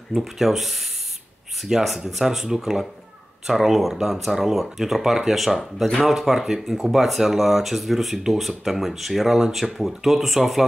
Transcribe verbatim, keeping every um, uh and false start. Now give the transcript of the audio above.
Nu puteau să iasă din țară, să ducă la țara lor, da, în țara lor. Dintr-o parte e așa, dar din altă parte, incubația la acest virus e două săptămâni și era la început. Totul s-a aflat.